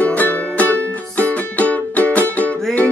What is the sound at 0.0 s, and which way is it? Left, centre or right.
Music, left.